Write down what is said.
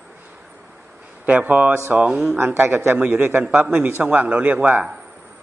แต่พอสองอันกายกับใจมาอยู่ด้วยกันปั๊บไม่มีช่องว่างเราเรียกว่า